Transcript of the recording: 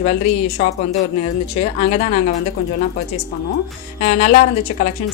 Jewellery shop வந்து ஒன்று இருந்துச்சு. அங்கே தான் நாங்கள் வந்து கொஞ்சம்லாம் பர்ச்சேஸ் பண்ணோம். நல்லா இருந்துச்சு கலெக்ஷன்ஸ்.